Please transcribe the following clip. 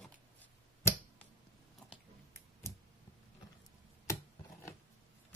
(no speech)